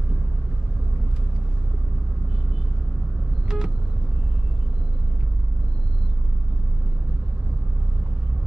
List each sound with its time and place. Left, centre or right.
3.4 s vehicle: centre